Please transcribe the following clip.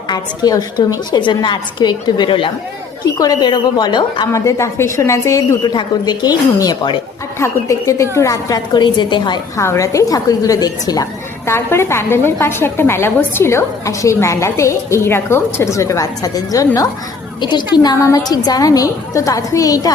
আজকে অষ্টমী, সেজন্য আজকেও একটু বেরোলাম। কি করে বেরোবো বলো, আমাদের তাফে শোনা যে দুটো ঠাকুর দেখেই ঘুমিয়ে পড়ে। আর ঠাকুর দেখতে তো একটু রাত রাত করেই যেতে হয়। হাওড়াতেই ঠাকুরগুলো দেখছিলাম। তারপরে প্যান্ডেলের পাশে একটা মেলা বসছিল, আর সেই মেলাতে এইরকম ছোট ছোট বাচ্চাদের জন্য, এটার কি নাম আমার ঠিক জানা নেই, তো তাথুই এইটা।